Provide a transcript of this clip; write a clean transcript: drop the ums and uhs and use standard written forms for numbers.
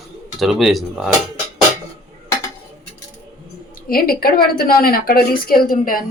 జలుబు చేసింది బాగా. ఏంటి ఇక్కడ పెడుతున్నావు? నేను అక్కడ తీసుకెళ్తుంటే.